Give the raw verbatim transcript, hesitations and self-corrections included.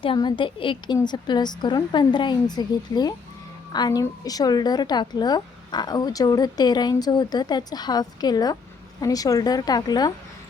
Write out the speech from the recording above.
त्यामध्ये एक inch plus करून पंधरा इंच घेतली आणि शोल्डर टाकलं. जेवढं तेरा इंच होतं त्याचं हाफ केलं आणि शोल्डर टाकलं.